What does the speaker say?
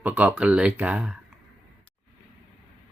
ประกอบกันเลยจ้า